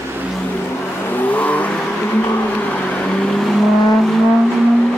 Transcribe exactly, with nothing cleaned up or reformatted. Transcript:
(no speech)